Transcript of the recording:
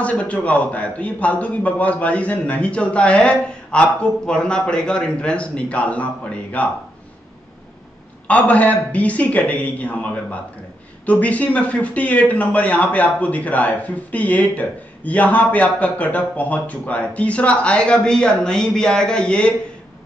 से बच्चों का होता है। तो ये फालतू की बकवासबाजी से नहीं चलता है, आपको पढ़ना पड़ेगा और एंट्रेंस निकालना पड़ेगा। अब है बीसी कैटेगरी की हम अगर बात करें तो बीसी में 58 नंबर यहां पे आपको दिख रहा है, 58 यहां पे आपका कट ऑफ पहुंच चुका है। तीसरा आएगा भी या नहीं भी आएगा ये।